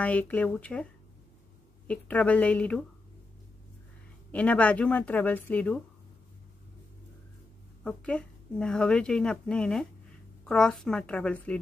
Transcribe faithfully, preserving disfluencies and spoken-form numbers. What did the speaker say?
એક લેવું છે, એક ટ્રેબલ લઈ લીધું, એના બાજુમાં ટ્રેબલ્સ લીધું. ઓકે, ને હવે જઈને આપણે એને ક્રોસમાં ટ્રેબલ્સ લીધું.